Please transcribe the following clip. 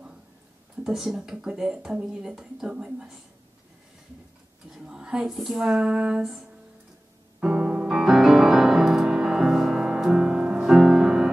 私の曲で旅に出たいと思います。はい、行ってきます。